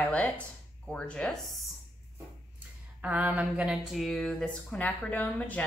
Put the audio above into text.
Violet, gorgeous. I'm gonna do this quinacridone magenta.